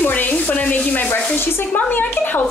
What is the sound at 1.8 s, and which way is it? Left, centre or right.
Stir, left.